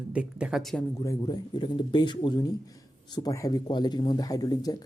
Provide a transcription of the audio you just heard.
দেখাচ্ছি আমি ঘুরায় ঘুরায়। এটা কিন্তু বেশ ওজনই, সুপার হেভি কোয়ালিটির মধ্যে হাইড্রোলিক জ্যাক।